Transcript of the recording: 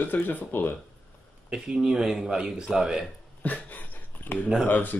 I thought he was a footballer. If you knew anything about Yugoslavia, you would know. I obviously